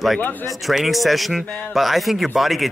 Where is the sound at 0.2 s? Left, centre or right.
Left.